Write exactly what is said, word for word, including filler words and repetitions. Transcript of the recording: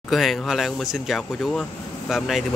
Cửa hàng Hoa Lan của mình xin chào cô chú. Và hôm nay thì